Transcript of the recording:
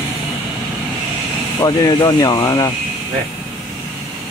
哇，这有到鸟啊呢。哎。